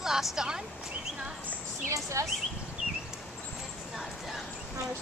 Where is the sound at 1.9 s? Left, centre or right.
Right.